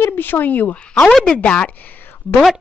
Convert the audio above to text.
Going to be showing you how I did that, but